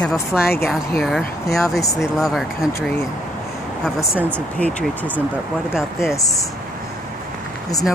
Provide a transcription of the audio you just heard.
Have a flag out here. They obviously love our country and have a sense of patriotism, but what about this? There's no